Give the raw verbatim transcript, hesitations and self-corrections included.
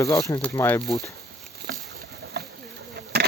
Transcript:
Казав, що він тут має бути.